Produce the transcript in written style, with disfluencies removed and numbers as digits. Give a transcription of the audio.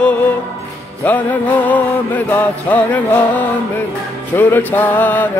찬양합니다. 찬양합니다. 주를 찬양.